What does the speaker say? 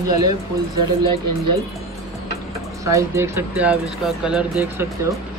Angel है, full jet black angel. Size देख सकते हैं आप, इसका कलर देख सकते हो।